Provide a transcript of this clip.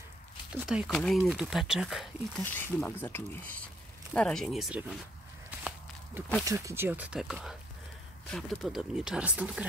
Tutaj kolejny dupeczek i też ślimak zaczął jeść. Na razie nie zrywam. Dupeczek idzie od tego. Prawdopodobnie Charleston.